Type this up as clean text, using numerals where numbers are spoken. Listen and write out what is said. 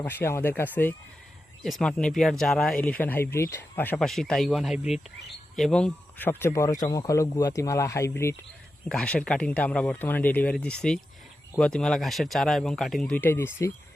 পাশাপাশি আমাদের কাছে স্মার্ট নেপিয়ার যারা এলিফ্যান্ট হাইব্রিড, পাশাপাশি তাইওয়ান হাইব্রিড এবং সবচেয়ে বড় চমক হলো গুয়াতেমালা হাইব্রিড ঘাসের কাটিংটা আমরা বর্তমানে ডেলিভারি দিচ্ছি। গুয়াতেমালা ঘাসের চারা এবং কাটিং দুইটাই দিচ্ছি।